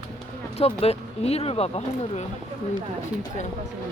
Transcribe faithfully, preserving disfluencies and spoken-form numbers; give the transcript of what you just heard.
저 매- 위를 봐봐, 하늘을. 위를 진짜.